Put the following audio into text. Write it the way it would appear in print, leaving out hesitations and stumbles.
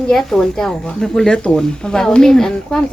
แย่ตูนเจ้าบ่ เป็นผู้เหลือโตนเพิ่นว่า เจ้า บ่มีเงิน เฮ็ดอันความ